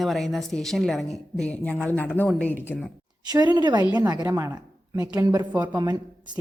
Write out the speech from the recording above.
പറയുന്ന സ്റ്റേഷനിലിറങ്ങി ഞങ്ങൾ നടന്നുകൊണ്ടേയിരിക്കുന്നു. ഷ്വെറിൻ ഒരു വലിയ നഗരമാണ്. മെക്ലൻബർഗ് ഫോർപൊമൻ.